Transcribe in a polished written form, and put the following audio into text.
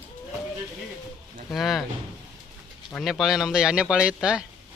ಹಾಂ, ಒಂದನೇ ಪಾಳೆ ನಮ್ದು, ಎರಡನೇ ಪಾಳೆ ಇತ್ತ.